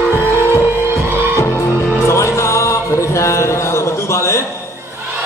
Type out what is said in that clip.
สวัสดีครับ สวัสดีครับ ဘယ်သူပါလဲ။